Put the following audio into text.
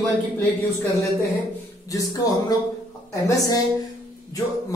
की plate use कर लेते हैं, जिसको हम लोग MS है जो।